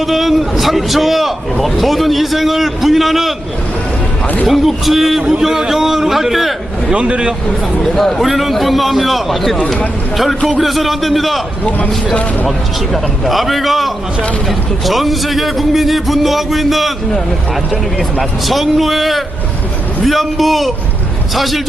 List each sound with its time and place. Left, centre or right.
0.0 s a man's voice: centre
4.4 s a man's voice: centre
6.9 s a man's voice: right
7.8 s a man's voice: centre
10.6 s a man's voice: centre
12.5 s a man's voice: centre
18.2 s a man's voice: centre